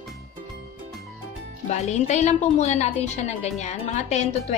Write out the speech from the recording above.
Bali, hintay lang po muna natin siya ng ganyan, mga 10 to